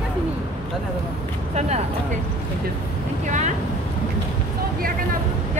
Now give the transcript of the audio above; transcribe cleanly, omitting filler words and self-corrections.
Sini. Sana, sana. Sana. Okay. Thank you. Thank you ah. So dia akan.